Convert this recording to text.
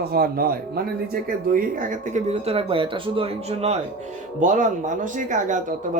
হওয়া নয়, মানে নিজেকে দৈহিক আঘাত থেকে বিরত রাখবা, এটা শুধু অহিংস নয়, বরং মানসিক আঘাত অথবা।